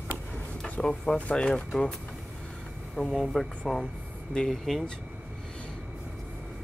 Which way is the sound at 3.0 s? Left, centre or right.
Centre.